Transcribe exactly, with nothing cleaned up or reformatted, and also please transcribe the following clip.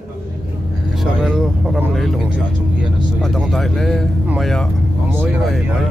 Israel ram leilung hi a dangdai hle mai a, a mawi ngei mai.